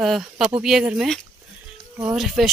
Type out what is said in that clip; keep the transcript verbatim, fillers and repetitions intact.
पापू भी है घर में और।